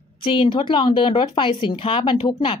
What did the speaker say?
จีนทดลองเดินรถไฟสินค้าบรรทุกหนัก